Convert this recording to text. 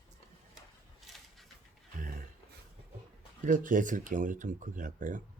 이렇게 했을 경우에 좀 크게 할까요?